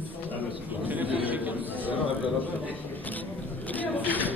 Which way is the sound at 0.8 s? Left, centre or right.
Right.